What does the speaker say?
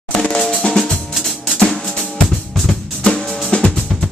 (no speech)